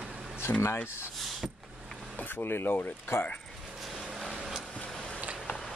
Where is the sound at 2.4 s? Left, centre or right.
Left.